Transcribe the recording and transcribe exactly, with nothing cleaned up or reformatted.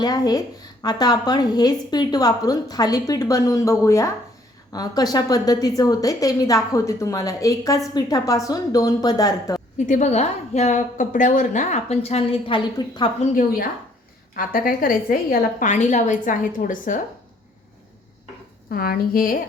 आहेत. आता आपण हेच पीठ वापरून थालीपीठ बनवून बघूया कशा पद्धतीचं होतंय ते मी दाखवते तुम्हाला. एकाच पिठापासून दोन पदार्थ. इथे बघा, ह्या कपड्यावर ना आपण छान हे थालीपीठ थापून घेऊया. आता काय करायचंय, याला पाणी लावायचं आहे थोडंसं आणि हे.